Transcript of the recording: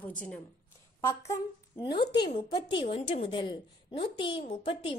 போஜனம், பக்கம் 131 முதல் 133.